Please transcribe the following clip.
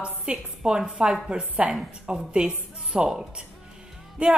6.5% of this salt. There